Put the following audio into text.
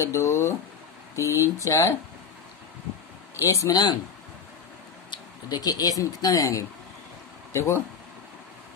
2 3 4 S में ना, तो देखिए एस में कितना जाएंगे, देखो।